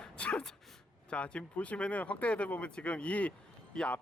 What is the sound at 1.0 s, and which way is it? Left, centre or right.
Speech, centre.